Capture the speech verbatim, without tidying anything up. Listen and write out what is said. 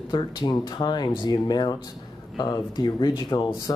thirteen times the amount of the original.